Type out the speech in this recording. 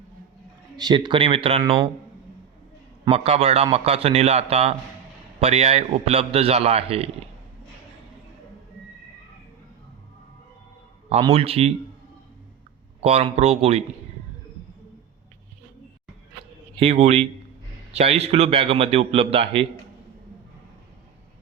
शेतकरी मित्रांनो, मका भरडा, मका चुनीला आता पर्याय उपलब्ध झाला आहे. अमूलची कॉर्नप्रो गोळी. ही गोळी 40 किलो बॅगमध्ये उपलब्ध आहे.